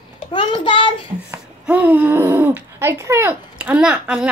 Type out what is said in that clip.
We're almost done. I can't. I'm not.